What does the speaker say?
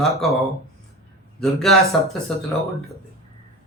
శ్లోకం దుర్గా సప్తశతిలో ఉంటుంది.